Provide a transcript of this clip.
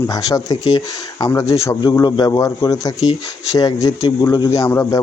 ভাষা থেকে আমরা যে শব্দগুলো ব্যবহার করে থাকি, সেই অ্যাডজেক্টিভগুলো যদি আমরা।